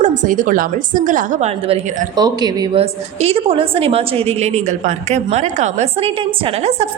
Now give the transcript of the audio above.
செய்து கொள்ளாமல் சிங்கிளாக வாழ்ந்து வருகிறார். ஓகே வியூவர்ஸ், இது போல சினிமா செய்திகளை நீங்கள் பார்க்க மறக்காம சினி டைம்ஸ் சேனலை.